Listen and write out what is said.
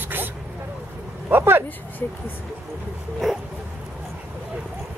Open. Видишь, все кисы.